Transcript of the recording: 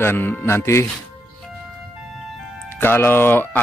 Dan nanti kalau